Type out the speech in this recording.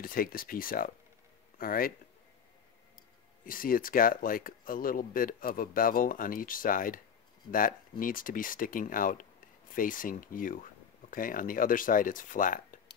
To take this piece out. All right. You see it's got like a little bit of a bevel on each side. That needs to be sticking out facing you. Okay, on the other side it's flat.